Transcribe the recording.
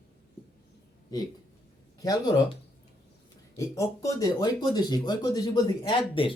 খেয়াল করো, এই ঐক্যদেশিক বলতে এক দেশ।